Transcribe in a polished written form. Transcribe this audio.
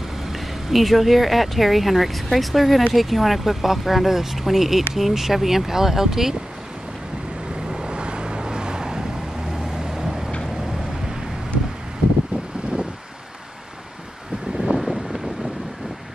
Angel here at Terry Henricks Chrysler, going to take you on a quick walk around of this 2018 Chevy Impala LT.